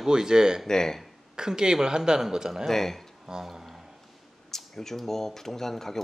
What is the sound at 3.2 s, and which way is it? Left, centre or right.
Speech, centre.